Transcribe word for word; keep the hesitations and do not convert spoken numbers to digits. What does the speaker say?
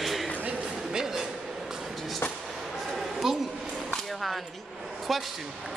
Melee. Just boom. Johan. Question.